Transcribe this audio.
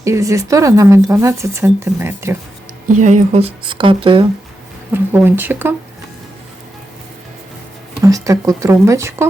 І зі сторонами 12 см. Я його скатую рулончиком. Ось таку трубочку.